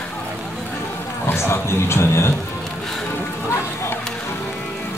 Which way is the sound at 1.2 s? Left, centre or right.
Left.